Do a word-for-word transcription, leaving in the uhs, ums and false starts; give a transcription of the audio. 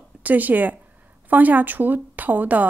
这些放下锄头的。